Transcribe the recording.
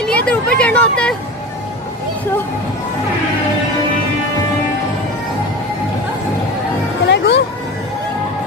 लिए इधर ऊपर चढ़ना होता है। So, can I go?